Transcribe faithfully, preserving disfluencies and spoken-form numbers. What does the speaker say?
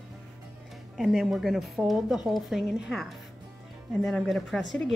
And then we're gonna fold the whole thing in half. And then I'm gonna press it again.